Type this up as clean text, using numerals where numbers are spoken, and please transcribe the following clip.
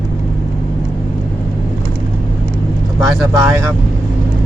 สบายสบายครับ